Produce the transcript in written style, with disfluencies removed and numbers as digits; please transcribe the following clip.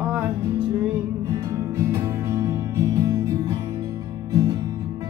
My dreams.